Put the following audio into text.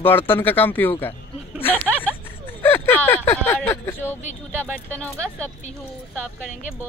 बर्तन का काम पीहू का। हाँ, और जो भी झूठा बर्तन होगा सब पीहू साफ करेंगे।